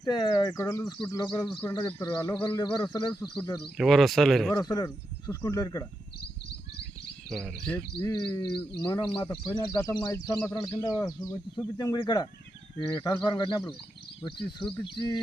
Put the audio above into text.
ఇక్కడ వాళ్ళు చూసుకుంటారు, లోకల్ చూసుకుంటే చెప్తారు. ఆ లోకల్ ఎవరు వస్తలేరు, చూసుకుంటారు. ఎవరు వస్తలేరు. ఎవరు వస్తలేరు, చూసుకుంటలేరు ఇక్కడ. సరే. ఈ మనం మాతో పోయిన గతం 5 సంవత్సరాల కింద వచ్చి చూపించాం కూడా ఇక్కడ. ఈ ట్రాన్స్ఫార్మర్ కట్టినప్పుడు వచ్చి చూపించి.